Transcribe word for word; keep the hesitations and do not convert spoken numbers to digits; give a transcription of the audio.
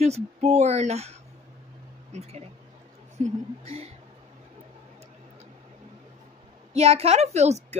Just born. I'm just kidding. Yeah, it kind of feels good.